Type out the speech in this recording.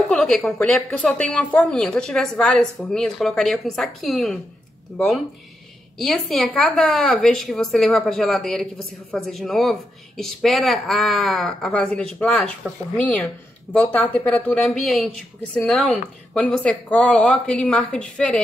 Eu coloquei com colher porque eu só tenho uma forminha. Se eu tivesse várias forminhas, eu colocaria com saquinho, tá bom? E assim, a cada vez que você levar pra geladeira, que você for fazer de novo, espera a vasilha de plástico, a forminha, voltar à temperatura ambiente, porque senão, quando você coloca, ele marca diferente.